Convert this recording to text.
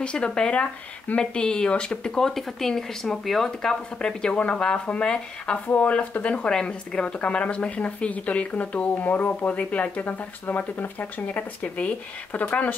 Αφήσει εδώ πέρα με το σκεπτικό ότι θα την χρησιμοποιώ, ότι κάπου θα πρέπει και εγώ να βάφομαι, αφού όλο αυτό δεν χωράει μέσα στην κρεβατοκάμαρα μας μέχρι να φύγει το λίκνο του μωρού από δίπλα και όταν θα έρθει στο δωμάτιο του να φτιάξω μια κατασκευή. Θα το κάνω.